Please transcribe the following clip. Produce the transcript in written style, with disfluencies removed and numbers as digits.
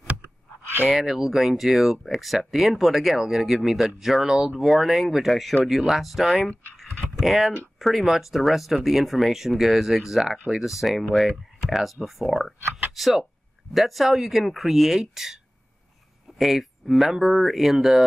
And it will going to accept the input. Again, it's going to give me the journaled warning, which I showed you last time. And pretty much the rest of the information goes exactly the same way as before. So that's how you can create a member in the